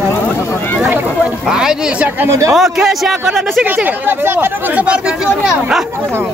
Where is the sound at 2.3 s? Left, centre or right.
Right.